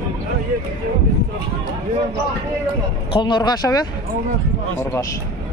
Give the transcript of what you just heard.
Колуна ургаашабы? Ургаш.